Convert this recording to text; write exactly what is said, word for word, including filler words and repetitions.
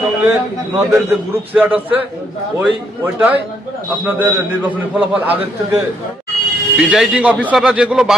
সঙ্গে ওনাদের যে গ্রুপ শেয়ার আছে, ওই ওইটাই আপনাদের নির্বাচনী ফলাফল আগের থেকে। প্রিজাইডিং অফিসাররা যেগুলো।